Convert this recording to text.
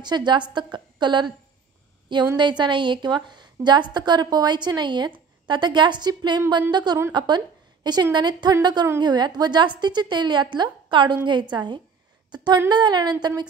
जास्त कलर येऊन द्यायचा नाही आहे किंवा जास्त करपवायचे नाही आहेत. तर आता गॅसची फ्लेम बंद करून आपण हे शेंगदाणे थंड करून घेऊयात व जास्तीचे तेल यातलं काढून घ्यायचं आहे. तर थंड झाल्यानंतर.